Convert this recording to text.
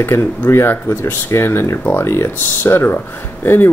It can react with your skin and your body, etc. Anyway.